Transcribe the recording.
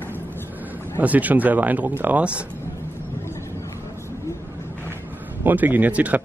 Das sieht schon sehr beeindruckend aus. Und wir gehen jetzt die Treppe.